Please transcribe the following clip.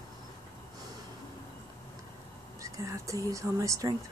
I'm just gonna have to use all my strength.